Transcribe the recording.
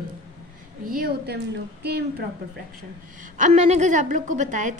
ये होते हैं हम लोग के इम्प्रॉपर फ्रैक्शन। अब मैंने गाइस आप लोग को बताया।